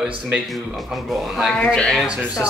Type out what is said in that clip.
Is to make you uncomfortable and like get your answers to